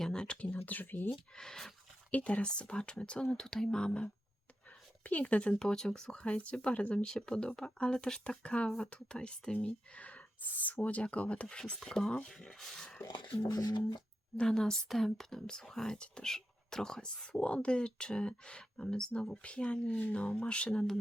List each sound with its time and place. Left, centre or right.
0.0 s a sound: centre
0.4 s speech: left
1.4 s speech: centre
2.0 s speech: left
5.5 s speech: centre; by 7.0 s left
7.0 s speech: centre
13.0 s speech: left
14.4 s speech: centre